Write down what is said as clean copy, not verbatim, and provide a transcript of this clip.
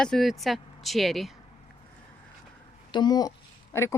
Зав'язуються чері. Тому рекомендую.